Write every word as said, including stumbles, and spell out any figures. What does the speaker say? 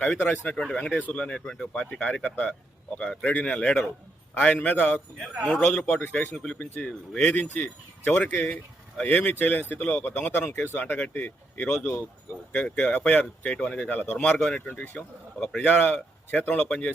కవిత రాసినటువంటి వెంకటేశ్వర్లు అనేటువంటి పార్టీ కార్యకర్త, ఒక trade union leader, ఆయన మీద మూడు రోజుల పాటు స్టేషన్ పిలిపించి వేధించి చివరికి ఏమీ చేయలేని స్థితిలో ఒక దొంగతనం కేసు అంటగట్టి ఈరోజు ఎఫ్ఐఆర్ చేయటం అనేది చాలా దుర్మార్గమైనటువంటి విషయం. ఒక ప్రజా క్షేత్రంలో పనిచేసే.